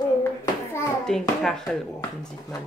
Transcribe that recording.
Den Kachelofen sieht man.